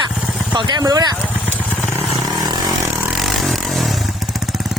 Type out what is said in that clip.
ขอแก้มือปะเนี่ย